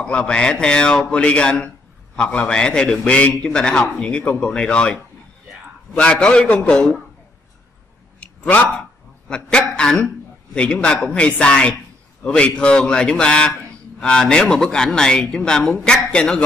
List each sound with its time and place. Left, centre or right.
0.0 s a man's voice: centre
5.9 s a man's voice: centre
8.2 s a sound: centre
9.3 s a man's voice: centre